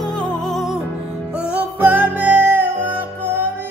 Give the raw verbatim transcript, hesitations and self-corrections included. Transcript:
Ufalme wako.